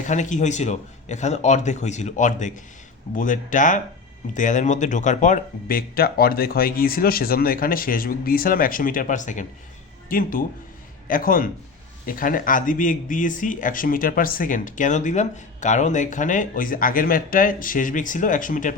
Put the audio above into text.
এখানে কি হয়েছিল? এখানে অর্ধেক হয়েছিল, অর্ধেক। বুলেটটা দেয়ালের মধ্যে ঢোকার পর বেগটা অর্ধেক হয়ে গিয়েছিল, সেজন্য এখানে শেষ বেগ দিয়েছিলাম 100 metre per second. কিন্তু এখন এখানে আদি বেগ দিয়েছি 100 metre per second. কেন দিলাম? কারণ এখানে ওই যে আগের ম্যাথটায় শেষ বেগ ছিল 100 মিটার।